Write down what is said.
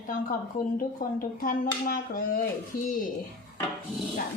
ต้องขอบคุณทุกคนทุกท่านมาก ๆ เลยที่